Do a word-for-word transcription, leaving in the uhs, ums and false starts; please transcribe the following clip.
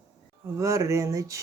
Варенич.